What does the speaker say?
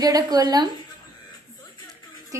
ভিডিওটা করলাম।